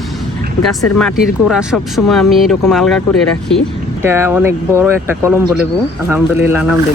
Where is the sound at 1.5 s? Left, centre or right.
Centre.